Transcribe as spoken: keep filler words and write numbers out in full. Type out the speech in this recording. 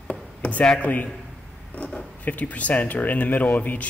Exactly fifty percent or in the middle of each.